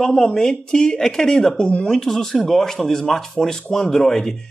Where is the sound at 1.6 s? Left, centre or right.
Left.